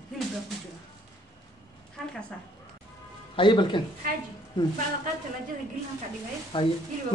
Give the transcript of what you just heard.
Hilib baa ku jira halkaasaa. Haye, balkeen. Xaaji, bacda qaad, talaajada gelin, halkaa dhigay. Haye. Hilib.